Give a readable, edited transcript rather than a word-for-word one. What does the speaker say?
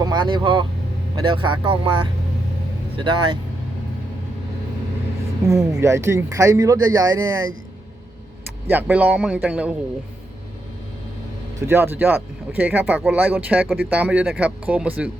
ประมาณนี้พอไม่ได้เอาขากล้องมา เสียดาย อู้ใหญ่จริง ใครมีรถใหญ่ๆเนี่ย อยากไปลองมั่งจังเลย โอ้โห สุดยอด สุดยอด โอเคครับ ฝากกดไลค์ กดแชร์ กดติดตามให้ด้วยนะครับ โคมัสึ